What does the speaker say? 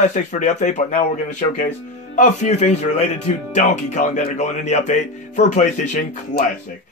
Classics for the update, but now we're going to showcase a few things related to Donkey Kong that are going in the update for PlayStation Classic.